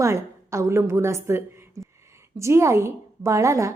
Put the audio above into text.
बाळ अवलंबून असतं. जी आई बाळाला.